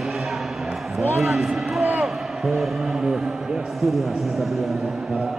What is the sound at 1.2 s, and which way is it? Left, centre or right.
Speech, centre.